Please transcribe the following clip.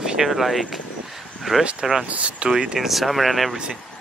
Here like restaurants to eat in summer and everything.